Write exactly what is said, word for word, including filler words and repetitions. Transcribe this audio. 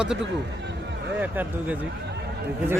কতটুকু? এই একটা দু কেজি। দুই কেজি।